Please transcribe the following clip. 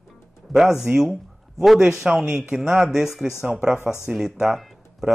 Brasil. Vou deixar um link na descrição para facilitar para